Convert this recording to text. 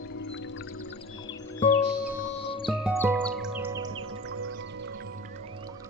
(no speech)